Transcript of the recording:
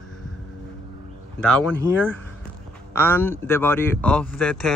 That one here, and the body of the 10.